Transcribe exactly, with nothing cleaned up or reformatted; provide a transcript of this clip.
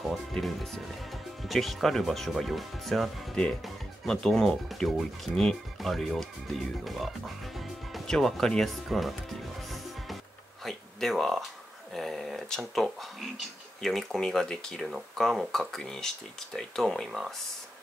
変わってるんですよね。一応光る場所がよっつあって、まあ、どの領域にあるよっていうのが一応分かりやすくはなっています。はい、では、えー、ちゃんと読み込みができるのかも確認していきたいと思います。